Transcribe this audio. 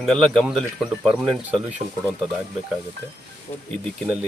ಇವನ್ನೆಲ್ಲ ಗಮನದಲ್ಲಿಟ್ಕೊಂಡು permanent solution ಕೊಡುವಂಥದ್ದು ಆಗಬೇಕಾಗುತ್ತೆ. ಈ ದಿಕ್ಕಿನಲ್ಲಿ.